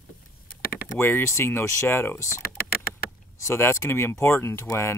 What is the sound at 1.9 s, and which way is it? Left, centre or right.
Speech, left.